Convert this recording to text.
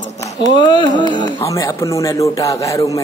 होता। हमें अपनों ने लूटा, गैरों में।